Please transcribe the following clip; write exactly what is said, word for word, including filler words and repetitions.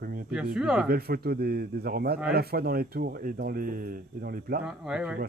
Communauté des, Bien sûr. des belles photos des, des aromates, Ouais. à la fois dans les tours et dans les, et dans les plats. Ah, ouais, ouais. Tu vois.